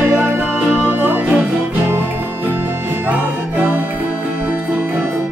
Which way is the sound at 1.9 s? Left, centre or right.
Right.